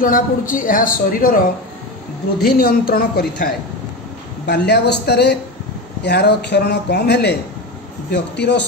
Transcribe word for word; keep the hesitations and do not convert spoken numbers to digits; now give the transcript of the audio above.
ଜଣାପଡ଼ୁଛି, ଏହା ଶରୀରର ବୃଦ୍ଧି ନିୟନ୍ତ୍ରଣ କରିଥାଏ। ବାଲ୍ୟାବସ୍ଥାରେ ଏହାର କ୍ଷରଣ କମ୍ ହେଲେ ବ୍ୟକ୍ତିର।